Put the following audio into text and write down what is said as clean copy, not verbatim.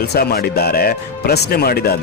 ಕೆಲಸ ಮಾಡಿದ್ದಾರೆ. ಪ್ರಶ್ನೆ ಮಾಡಿದ.